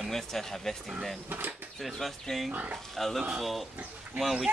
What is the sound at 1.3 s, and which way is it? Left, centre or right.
Speech, right.